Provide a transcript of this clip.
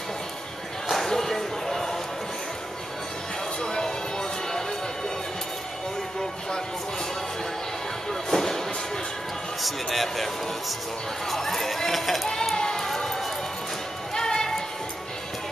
See a nap after this is over today.